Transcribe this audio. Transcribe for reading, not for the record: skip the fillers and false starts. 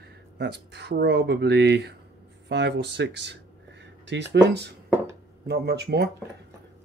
That's probably 5 or 6 teaspoons, not much more.